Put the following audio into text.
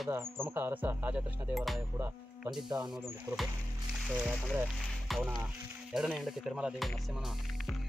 ಪ್ರಮುಖ ಅರಸ ರಾಜ ಕೃಷ್ಣದೇವರಾಯ ಕೂಡ ಬಂದಿದ್ದ ಅನ್ನೋದೊಂದು ಕುರುಹು. ಸೊ ಯಾಕಂದರೆ ಅವನ ಎರಡನೇ ಹೆಂಡತಿ ತಿರುಮಲಾದೇವಿ ನರಸಿಂಹನ.